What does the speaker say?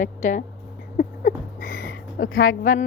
একটা। ও খাক।